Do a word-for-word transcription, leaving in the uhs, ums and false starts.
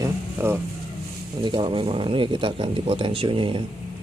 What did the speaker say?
Ya. Oh, nanti kalau memang anu ya kita ganti potensionya ya.